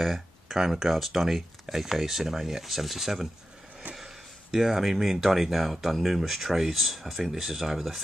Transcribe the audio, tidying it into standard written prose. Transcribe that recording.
Kind regards, Donny, aka Cinemaniac 77. Yeah, I mean, me and Donny now have done numerous trades. I think this is either the